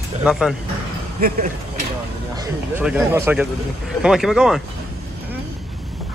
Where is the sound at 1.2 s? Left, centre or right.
Right.